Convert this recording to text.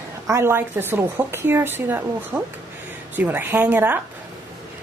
I like this little hook here. See that little hook? So you want to hang it up.